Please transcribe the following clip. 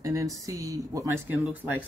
and then see what my skin looks like.